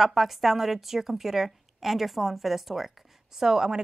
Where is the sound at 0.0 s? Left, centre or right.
Centre.